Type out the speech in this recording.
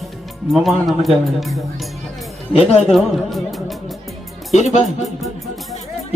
ಮಮ್ಮ ನನಗ ಏನಾಯ್ತು? ಎಲ್ಲಿ ಬಾ.